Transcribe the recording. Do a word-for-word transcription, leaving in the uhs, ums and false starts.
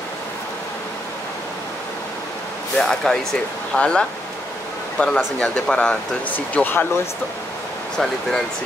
Vea, acá dice jala para la señal de parada. Entonces, si yo jalo esto, o sea, literal, si